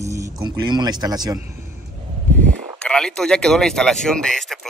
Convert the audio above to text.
Y concluimos la instalación. Carnalitos, ya quedó la instalación de este producto.